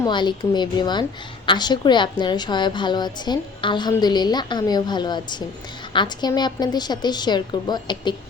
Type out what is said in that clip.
আলাইকুম এভরিওয়ান, আশা করি আপনারা সবাই ভালো আছেন। আলহামদুলিল্লাহ, আমিও ভালো আছি। আজকে আমি আপনাদের সাথে শেয়ার করব একটি